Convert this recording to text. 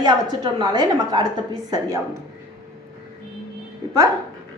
வச்சுட்டோம்னாலே நமக்கு அடுத்த பீஸ் சரியாக வந்துடும். இப்போ.